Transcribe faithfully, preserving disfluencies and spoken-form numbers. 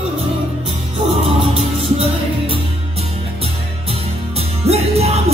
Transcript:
On the train. And I'm